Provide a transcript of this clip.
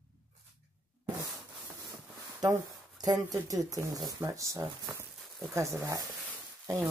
I don't tend to do things as much, so because of that. Anyway.